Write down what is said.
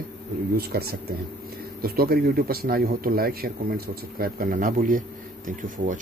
Use कर सकते हैं। दोस्तों अगर वीडियो पसंद आई हो तो like, share, comments और सब्सक्राइब करना ना भूलिए। Thank you for watching.